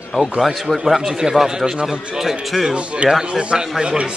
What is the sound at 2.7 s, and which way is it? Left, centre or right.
A man's voice, right.